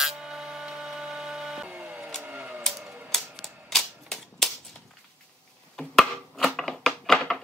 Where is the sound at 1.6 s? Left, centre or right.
Right.